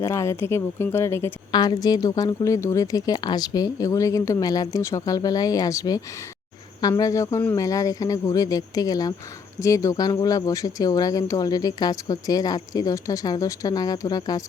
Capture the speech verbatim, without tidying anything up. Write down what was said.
তারা আগে থেকে বুকিং করে রেখেছে। আর যে দোকানগুলি দূরে থেকে আসবে, এগুলি কিন্তু মেলার দিন সকালবেলায় আসবে। আমরা যখন মেলার এখানে ঘুরে দেখতে গেলাম, যে দোকানগুলো বসেছে ওরা কিন্তু অলরেডি কাজ করছে। রাত্রি দশটা সাড়ে দশটা নাগাদ ওরা কাজ।